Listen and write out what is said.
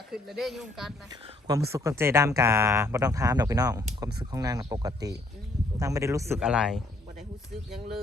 ขึ้นแล้วเด้ ยุงกัดนะ ความรู้สึกของเจ๊ดำกะบ่ต้องถามดอกพี่น้อง ความรู้สึกของนางน่ะปกติ นางไม่ได้รู้สึกอะไร บ่ได้รู้สึกหยังเล